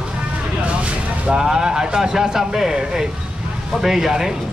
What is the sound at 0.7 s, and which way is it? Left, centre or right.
Vehicle, right.